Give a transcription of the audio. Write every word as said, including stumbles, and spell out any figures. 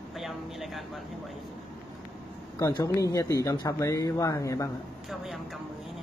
พยายามมีรายการ ONE ให้บ่อยที่สุด ก่อนชกนี่เฮียตีกำชับไว้ว่าไงบ้างครับ ก็พยายามกำมือให้แน่น